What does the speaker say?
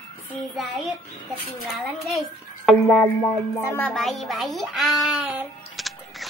Si Zayud ketinggalan guys, sama bayi-bayian.